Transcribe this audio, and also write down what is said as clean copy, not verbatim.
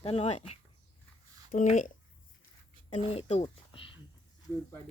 ตาน้อย ตรงนี้ อันนี้ตูด เดินไป